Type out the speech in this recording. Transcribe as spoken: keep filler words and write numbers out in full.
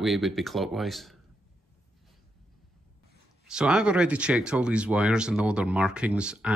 Way would be clockwise. So I've already checked all these wires and all their markings.